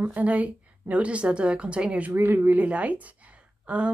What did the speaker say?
And I noticed that the container is really, really light.